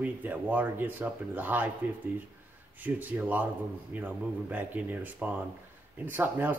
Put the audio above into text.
Week that water gets up into the high 50s, should see a lot of them, you know, moving back in there to spawn. And something else.